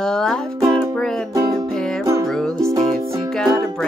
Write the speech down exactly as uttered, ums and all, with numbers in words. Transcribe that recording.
I've got a brand new pair of roller skates. You got a brand